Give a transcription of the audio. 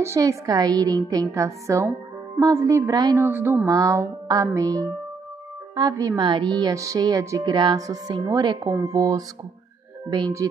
Deixeis cair em tentação, mas livrai-nos do mal. Amém. Ave Maria, cheia de graça, o Senhor é convosco. Bendita